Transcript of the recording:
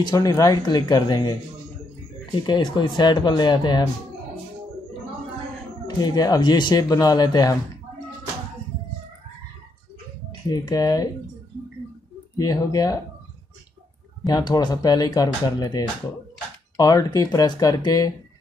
छोड़नी, right click कर देंगे। ठीक है, इसको इस साइड पर ले आते हैं हम। ठीक है, अब ये शेप बना लेते हैं हम। ठीक है, ये हो गया। यहाँ थोड़ा सा पहले ही कर्व कर लेते हैं इसको, ऑल्ट की प्रेस करके।